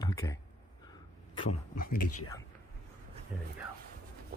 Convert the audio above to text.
Okay. Come on, let me get you down. There you go.